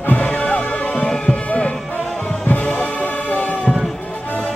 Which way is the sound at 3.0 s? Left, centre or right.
Left.